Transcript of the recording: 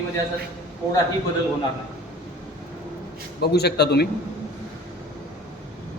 मध्ये असा थोडाही बदल होणार नाही. बघू शकता तुम्ही.